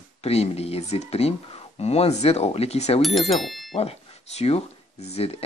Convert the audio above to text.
prime اللي هي Z prime moins ZO اللي كيساوي ليا zéro، واضح؟ Sur Z.